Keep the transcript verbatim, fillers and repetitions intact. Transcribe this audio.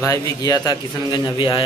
भाई भी गया था किशनगंज, अभी आया।